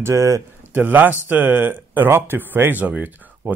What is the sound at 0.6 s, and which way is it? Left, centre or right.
Speech, right.